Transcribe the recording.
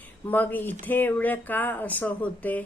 मग इथे एवढं का असं होते?